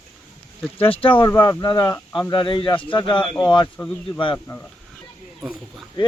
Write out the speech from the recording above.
তো চেষ্টা করবা আপনারা আমরা এই রাস্তাটা ও আর সুযোগ দিবা আপনারা।